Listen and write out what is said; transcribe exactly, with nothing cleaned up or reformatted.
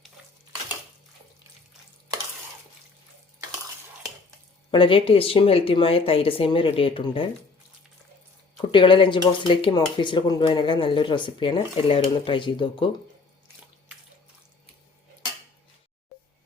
വളരെ ടേസ്റ്റിയും ഹെൽത്തിയുമായ തൈര് സേമിയ റെഡി ആയിട്ടുണ്ട്. കുട്ടികളെ ലഞ്ച് ബോക്സിലേക്കും ഓഫീസിൽ കൊണ്ടുപോകാനുള്ള നല്ലൊരു റെസിപ്പിയാണ്. എല്ലാവരും ഒന്ന് ട്രൈ ചെയ്ത് നോക്കൂ.